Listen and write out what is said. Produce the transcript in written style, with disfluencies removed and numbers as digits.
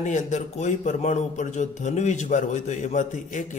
અંદર કોઈ પરમાણુ ઉપર જો ધન વીજભાર હોય તો એમાંથી એક